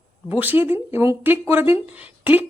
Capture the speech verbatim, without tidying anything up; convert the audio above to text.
বসিয়ে দিন এবং ক্লিক করে দিন। ক্লিক।